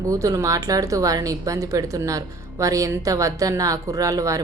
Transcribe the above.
బూతులు మాట్లాడుతూ వారిని ఇబ్బంది పెడుతున్నారు. వారు ఎంత వద్దన్నా ఆ కుర్రాళ్ళు వారి